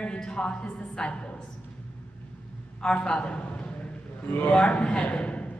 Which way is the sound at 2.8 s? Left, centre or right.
Left.